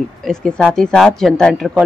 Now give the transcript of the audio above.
इसके साथ ही साथ जनता इंटर।